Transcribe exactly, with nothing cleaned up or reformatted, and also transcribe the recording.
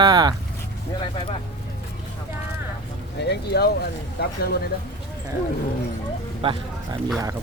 มีอะไรไปป่ะ ไอ้เอ็งเกียวอันดับเครื่องรถให้ด้วย ไปไปมีลาครับ